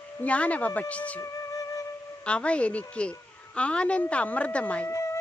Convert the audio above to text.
ഞാനവ ഭക്ഷിച്ചു. അവ എനിക്ക് ആനന്ദ അമൃതമായി.